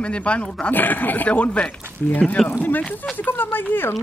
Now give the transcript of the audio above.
In den beiden roten Anzug ist der Hund weg. Ja. Ja, und die Menschen, Süßi, komm doch mal hier. Und